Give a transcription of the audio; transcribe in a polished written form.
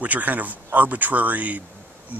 Which are kind of arbitrary.